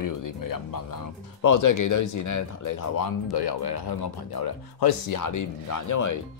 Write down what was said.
搖店嘅飲品啦。不過真係幾推薦咧嚟台灣旅遊嘅香港朋友咧，可以試下呢五間，因為。